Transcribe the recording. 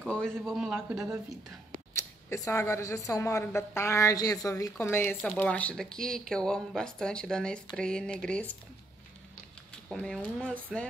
Coisa e vamos lá cuidar da vida. Pessoal, agora já são 1 hora da tarde, resolvi comer essa bolacha daqui, que eu amo bastante, da Nestlé Negresco. Vou comer umas, né?